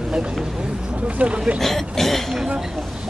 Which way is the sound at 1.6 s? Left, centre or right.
Centre.